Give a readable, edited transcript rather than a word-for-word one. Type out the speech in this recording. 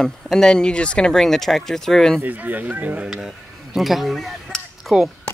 And then you're just going to bring the tractor through and... He's been doing that. Okay. Cool.